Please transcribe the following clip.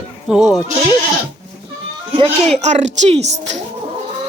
О, чуєте? Який артист!